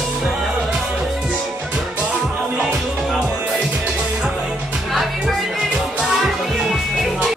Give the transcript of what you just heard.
Let never let slaves free. Learn to knowledge is power, right? What's happening? Happy birthday, Daddy!